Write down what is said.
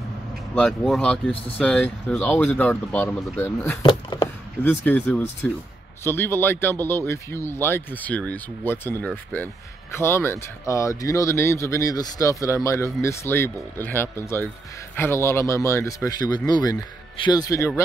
Like Warhawk used to say, there's always a dart at the bottom of the bin. In this case, it was two. So leave a like down below if you like the series, What's in the Nerf Bin. Comment, do you know the names of any of the stuff that I might have mislabeled? It happens. I've had a lot on my mind, especially with moving. Share this video.